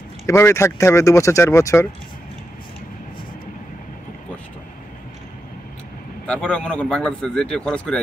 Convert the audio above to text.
এভাবেই থাকতে হবে 2 বছর 4 বছর। খুব কষ্ট। তারপরে মনে করেন বাংলাদেশে যেটি খরচ করে।